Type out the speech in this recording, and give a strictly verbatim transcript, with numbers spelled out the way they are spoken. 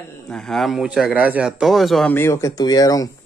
Ajá, muchas gracias a todos esos amigos que estuvieron.